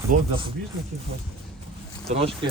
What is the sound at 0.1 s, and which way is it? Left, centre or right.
Speech, right.